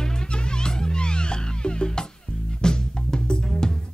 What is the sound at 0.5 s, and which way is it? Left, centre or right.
Music, left.